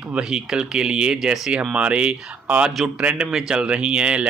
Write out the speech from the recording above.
Vehicle के लिए, जैसे हमारे आज जो ट्रेंड में चल रही हैं।